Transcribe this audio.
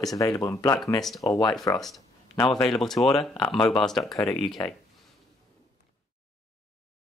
Is available in black mist or white frost. Now available to order at mobars.co.uk.